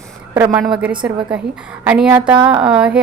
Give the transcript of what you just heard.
प्रमाण वगैरे सर्व काही. आणि आता हे.